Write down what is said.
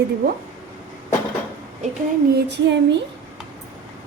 দিব। এখানে নিয়েছি আমি।